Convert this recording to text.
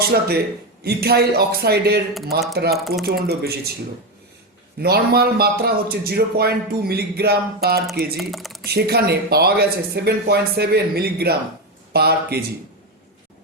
মশলাতে ethyl অক্সাইডের মাত্রা প্রচণ্ড বেশি ছিল। নর্মাল মাত্রা হচ্ছে 0.2 milligram per KG, সেখানে পাওয়া গেছে 7.7 milligram per KG.